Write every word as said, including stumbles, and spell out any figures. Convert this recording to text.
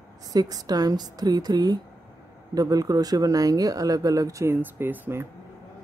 Six times three three double crochet बनाएंगे अलग अलग चेन स्पेस में।